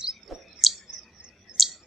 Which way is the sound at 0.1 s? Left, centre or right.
Centre.